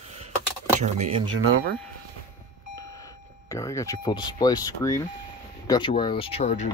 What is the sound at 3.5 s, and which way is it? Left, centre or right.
Speech, centre.